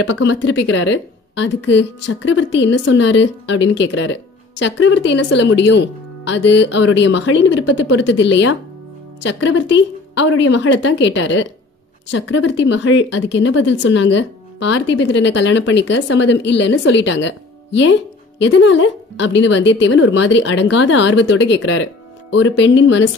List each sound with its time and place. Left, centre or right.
0.0 s a woman's voice: left